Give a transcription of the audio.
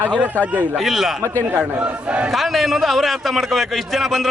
ಆಗಿರೋಕ್ ಸಾಧ್ಯ ಇಲ್ಲ. ಇಲ್ಲ. ಮತ್ತೇನ್ ಕಾರಣ ಇಲ್ಲ? ಕಾರಣ ಏನು ಅಂದ್ರೆ ಅವರೇ ಅರ್ಥ ಮಾಡ್ಕೋಬೇಕು. ಇಷ್ಟು ಜನ ಬಂದ್ರೆ.